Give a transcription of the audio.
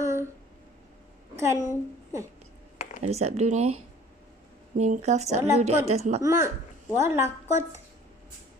Kan. Ada sabdu ni. Mim kaf sabdu di atas mak. Walaqad.